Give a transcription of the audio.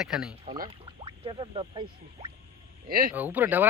এখানে। না। টেটারটা পাইছি। উপরে ডাবার।